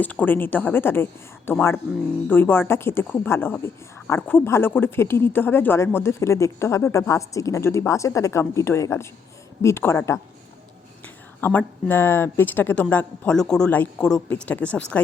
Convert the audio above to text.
করে নিতে হবে, তাহলে তোমার দই বড়াটা খেতে খুব ভালো হবে। আর খুব ভালো করে ফেটিয়ে নিতে হবে, জলের মধ্যে ফেলে দেখতে হবে ওটা ভাসছে কিনা। যদি ভাসে তাহলে কমপ্লিট হয়ে গেল বিট করাটা। আমার পেজটাকে তোমরা ফলো করো, লাইক করো, পেজটাকে সাবস্ক্রাইব।